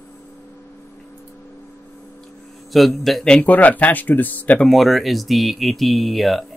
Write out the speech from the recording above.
So the encoder attached to the stepper motor is the